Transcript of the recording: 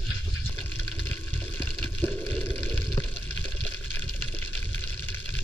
(no speech)